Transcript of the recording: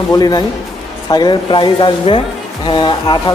বলি নাই। সাইকেলের প্রাইস আসবে, হ্যাঁ, 8।